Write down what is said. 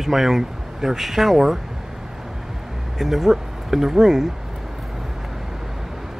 My own their shower in the room.